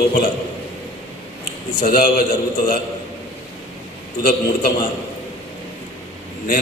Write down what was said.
లోపల ఇది సజావుగా జరుగుతుందా, తుదకు ముడతామా? నేను.